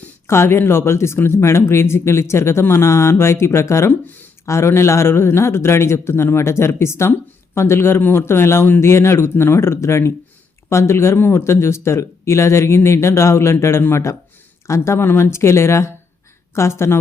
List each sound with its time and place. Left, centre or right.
0.3 s a man's voice: left